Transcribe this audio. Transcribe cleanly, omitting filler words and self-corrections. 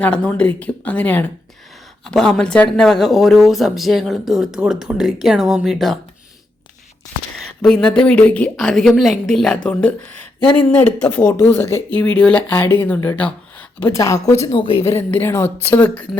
നടന്നുകൊണ്ടിരിക്കും. അങ്ങനെയാണ്. അപ്പോൾ അമൽചേട്ടന്റെ വക ഓരോ സംശയങ്ങളും തീർത്ത് കൊടുത്തുകൊണ്ടിരിക്കുകയാണ് മമ്മി കേട്ടോ. അപ്പോൾ ഇന്നത്തെ വീഡിയോയ്ക്ക് അധികം ലെങ്ത് ഇല്ലാത്തതുകൊണ്ട് ഞാൻ ഇന്ന് എടുത്ത ഫോട്ടോസൊക്കെ ഈ വീഡിയോയിൽ ആഡ് ചെയ്യുന്നുണ്ട് കേട്ടോ. അപ്പോൾ ചാക്കോച്ചൻ നോക്കുക, ഇവരെന്തിനാണ് ഒച്ച വെക്കുന്നത്?